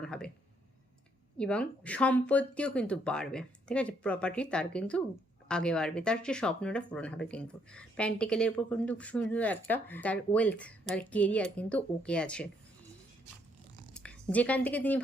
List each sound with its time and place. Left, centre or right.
0.0 s a sound: centre
1.4 s speech: centre
13.9 s speech: centre